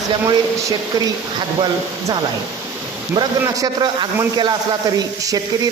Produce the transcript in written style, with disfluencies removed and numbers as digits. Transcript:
असल्यामुळे शेतकरी हातबल झाला आहे. मृग नक्षत्र आगमन केला असला तरी शेतकरी.